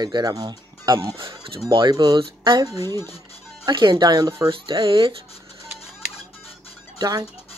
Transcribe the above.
Good at marbles every day. I can't die on the first stage. Die.